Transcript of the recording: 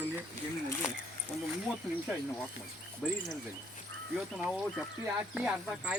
ಜಮೀನಲ್ಲಿ ಒಂದು 30 ನಿಮಿಷ ಇನ್ನು ವಾಕ್ ಮಾಡಿ ಬರೀ ನೆಲದಲ್ಲಿ. ಇವತ್ತು ನಾವು ಚಪ್ಪಲಿ ಹಾಕಿ ಅರ್ಧ ಕಾಯಿ.